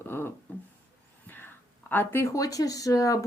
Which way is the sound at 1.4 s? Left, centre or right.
Left.